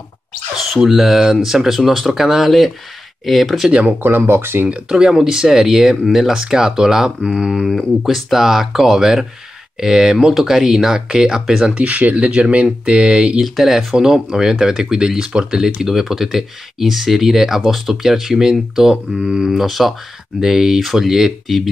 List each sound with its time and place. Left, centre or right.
0.6 s speech: centre
4.0 s speech: right
4.8 s speech: centre
11.7 s speech: right
12.6 s a sound: right
13.4 s speech: centre